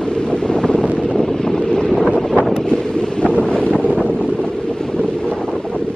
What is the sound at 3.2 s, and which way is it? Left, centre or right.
Wind noise, left.